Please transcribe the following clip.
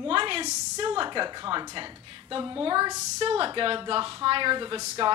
One is silica content. The more silica, the higher the viscosity.